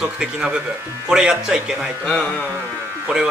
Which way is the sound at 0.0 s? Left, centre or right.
Centre.